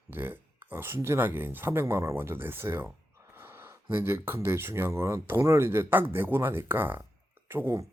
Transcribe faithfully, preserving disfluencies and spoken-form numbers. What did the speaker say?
이제 어, 순진하게 삼백만 원을 먼저 냈어요. 근데 이제 근데 중요한 거는 돈을 이제 딱 내고 나니까 조금.